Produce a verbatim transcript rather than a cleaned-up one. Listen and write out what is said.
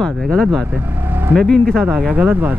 बात है, गलत बात है, मैं भी इनके साथ आ गया, गलत बात।